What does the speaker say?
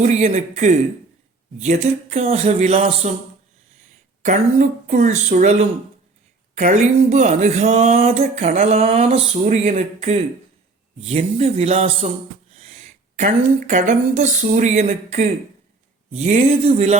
சூரியனுக்கு எதற்காக விலாசம்? கண்ணுக்குள் சுழலும் களிம்பு அணுகாத கனலான சூரியனுக்கு என்ன விலாசம்? கண் கடந்த சூரியனுக்கு ஏது விலாசம்?